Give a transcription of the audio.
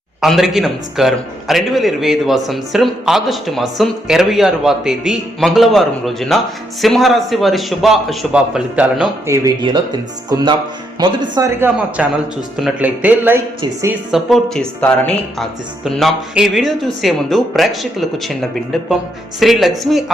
అందరికీ నమస్కారం. 2025వ సంవత్సరం ఆగస్టు మాసం 26వ తేదీ మంగళవారం రోజున సింహరాశి వారి శుభ అశుభ ఫలితాలను ఈ వీడియోలో తెలుసుకుందాం. మొదటిసారిగా మా ఛానల్ చూస్తున్నట్లయితే లైక్ చేసి సపోర్ట్ చేస్తారని ఆశిస్తున్నాం. ఈ వీడియో చూసే ముందు ప్రేక్షకులకు చిన్న విన్నపం. శ్రీ లక్ష్మీ.